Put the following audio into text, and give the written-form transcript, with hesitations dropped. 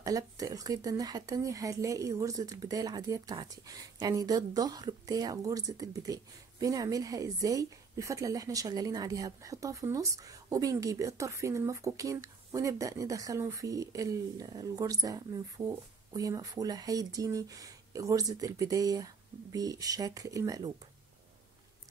قلبت الخيط ده الناحية التانية هتلاقي غرزة البداية العادية بتاعتي، يعني ده الظهر بتاع غرزة البداية. بنعملها إزاي؟ الفتلة اللي إحنا شغالين عليها بنحطها في النص، وبنجيب الطرفين المفكوكين ونبدأ ندخلهم في الغرزة من فوق وهي مقفولة، هيديني غرزة البداية بالشكل المقلوب.